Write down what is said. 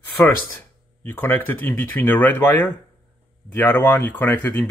First, you connect it in between the red wire. The other one you connect it in